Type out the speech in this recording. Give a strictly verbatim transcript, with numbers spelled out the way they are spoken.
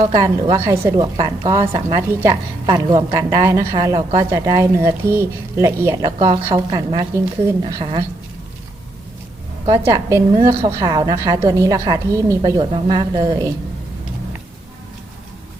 กัน หรือว่าใครสะดวกปั่นก็สามารถที่จะปั่นรวมกันได้นะคะ เราก็จะได้เนื้อที่ละเอียดแล้วก็เข้ากันมากยิ่งขึ้นนะคะ ก็จะเป็นเมือกขาวๆนะคะ ตัวนี้ราคาที่มีประโยชน์มากๆเลย